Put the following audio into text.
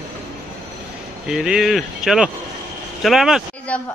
चलो चलो अहमद।